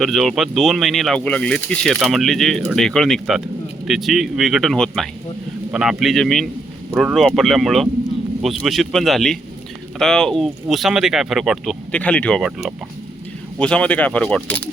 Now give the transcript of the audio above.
तर जवळपास 2 महिने लागू लागलेत की शेतामधले जे ढेकळ निघतात त्याची विघटन होत नाही. पण आपली जमीन रोड वापरल्यामुळं भुसभुशीत पण झाली. आता ऊसामध्ये काय फरक वाटतो? ते खाली ठेवा बाटूल. ऊसामध्ये काय फरक वाटतो?